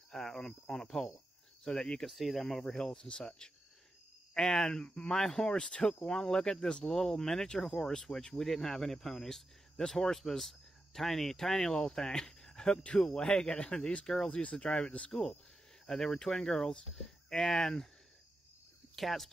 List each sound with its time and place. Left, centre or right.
0.1 s a sound: centre
0.8 s speech: centre
2.0 s speech: centre
4.8 s speech: left
5.1 s speech: centre
15.0 s speech: centre
18.9 s speech: centre